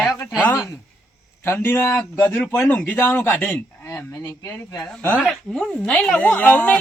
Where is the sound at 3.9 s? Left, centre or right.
Left.